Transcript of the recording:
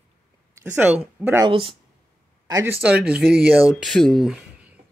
So, but I just started this video to